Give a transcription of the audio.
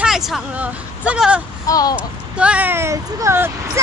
太长了，这个哦，对，这个。